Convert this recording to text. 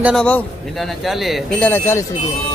ભીંડાનો ભાવ? ભીંડાના 40. ભીંડાના 40 રૂપિયા.